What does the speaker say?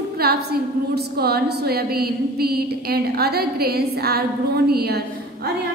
Crops includes corn, soybean, wheat and other grains are grown here. और यहाँ।